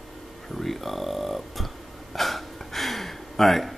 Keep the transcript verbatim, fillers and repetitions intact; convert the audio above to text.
Hurry up. All right.